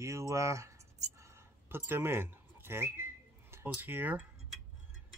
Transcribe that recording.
You put them in, okay? Goes here.